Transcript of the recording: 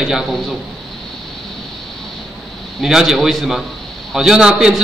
家工作。你了解我意思吗？好，就让它变。